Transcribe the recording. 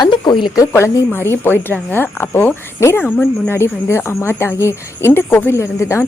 அந்த கோயிலுக்கு குழந்தை மாதிரி போயிடுறாங்க. அப்போது நேரா அம்மன் முன்னாடி வந்து, அம்மா தாயே, இந்த கோவிலிருந்து தான்